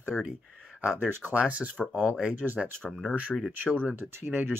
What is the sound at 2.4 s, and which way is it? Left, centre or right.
Speech, right.